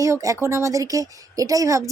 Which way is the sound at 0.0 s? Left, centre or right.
Right.